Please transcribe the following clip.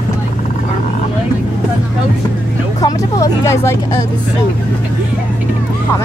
Comment down below if you guys like the zoo. Comment.